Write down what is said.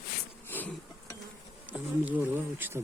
Anamız orada o kitap.